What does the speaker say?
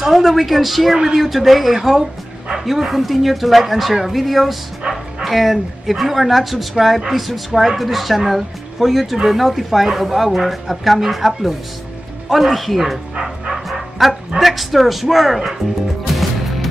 All that we can share with you today. I hope you will continue to like and share our videos. And if you are not subscribed, please subscribe to this channel for you to be notified of our upcoming uploads. Only here at Dexter's World!